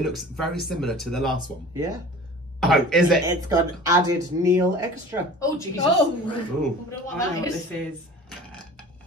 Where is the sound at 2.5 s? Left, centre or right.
Centre.